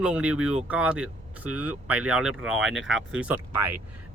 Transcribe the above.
ลงรีวิวก็ซื้อไปแล้วเรียบร้อยนะครับ ซื้อสดไป